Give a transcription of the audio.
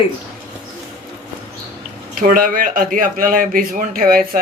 थोडा वेळ आधी आपल्याला हे भिजवून ठेवायचं.